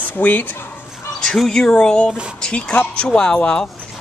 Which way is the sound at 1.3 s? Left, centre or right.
Centre.